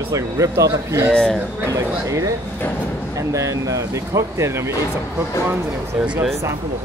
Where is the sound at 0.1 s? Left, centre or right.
Right.